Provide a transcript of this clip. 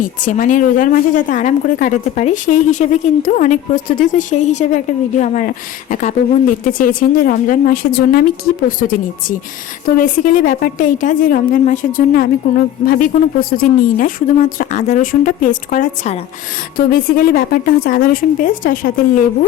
নিচ্ছে, মানে রোজার মাসে যাতে আরাম করে কাটাতে পারি সেই হিসেবে কিন্তু অনেক প্রস্তুতি। তো সেই হিসেবে একটা ভিডিও আমার এক আপু বোন দেখতে চেয়েছেন যে রমজান মাসের জন্য আমি কি প্রস্তুতি নিচ্ছি। তো বেসিক্যালি ব্যাপারটা এইটা যে রমজান মাসের জন্য আমি কোনোভাবেই কোনো প্রস্তুতি নিই না, শুধুমাত্র আদা রসুনটা পেস্ট করা ছাড়া। তো বেসিক্যালি ব্যাপারটা হচ্ছে আদা রসুন পেস্ট আর সাথে লেবু।